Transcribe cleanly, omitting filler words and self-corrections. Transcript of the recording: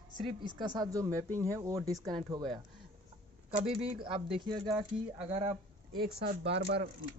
सिर्फ इसका साथ जो मैपिंग है वो डिस्कनेक्ट हो गया। कभी भी आप देखिएगा कि अगर आप एक साथ बार बार